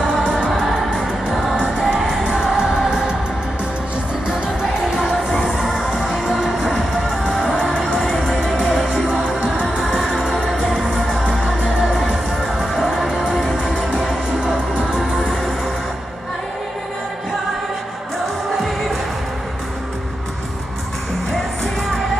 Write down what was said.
On and on and on. Just another rainy holiday. Ain't gonna cry. But I'll do anything to get you off my mind. I'm gonna dance another dance. But I'll do anything to get you off my mind. I ain't even gotta call you, no babe. Best thing I